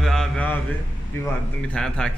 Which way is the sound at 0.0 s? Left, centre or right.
Centre.